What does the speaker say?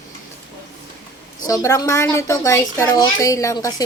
Sobrang mahal nito guys, pero okay lang kasi.